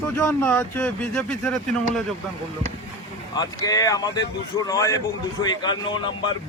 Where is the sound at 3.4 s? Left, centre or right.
Centre.